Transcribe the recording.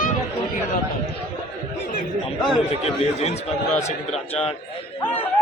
আমপুর থেকে লেজেন্ডস বাঁকুড়া আছে কিন্তু রাজ্জাক।